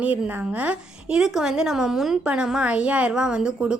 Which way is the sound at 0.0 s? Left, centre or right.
Right.